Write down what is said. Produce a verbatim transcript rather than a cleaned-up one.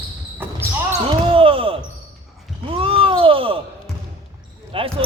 Good! Good! Nice.